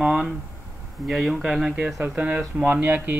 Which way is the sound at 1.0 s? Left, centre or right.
Centre.